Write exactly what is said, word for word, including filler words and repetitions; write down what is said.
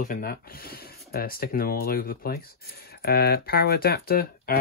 Loving that. Uh, sticking them all over the place. Uh, power adapter.